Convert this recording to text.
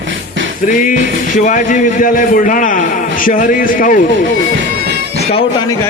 श्री शिवाजी विद्यालय बुलढाणा, शहरी scout, scout आणि guide.